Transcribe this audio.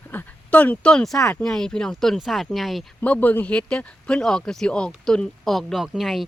ต้นซาดใหญ่พี่น้อง ต้นซาดใหญ่ มาเบิ่งเห็ดเด้อ เพิ่นออกก็สิออกต้น ออกดอกใหญ่